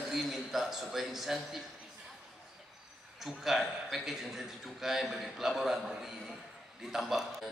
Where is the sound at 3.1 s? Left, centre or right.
Centre.